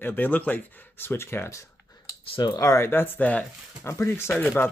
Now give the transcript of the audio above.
They look like Switch caps. So, all right, that's that. I'm pretty excited about